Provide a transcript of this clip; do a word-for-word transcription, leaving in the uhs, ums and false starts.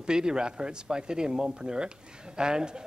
Baby Wrapper. It's by Canadian mompreneur. And